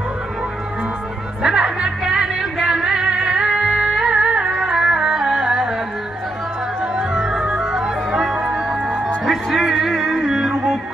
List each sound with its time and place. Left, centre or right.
1.4 s music: centre
6.8 s music: centre